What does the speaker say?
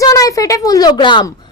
উত্তেজনায় ফেটে পড়ল গ্রাম।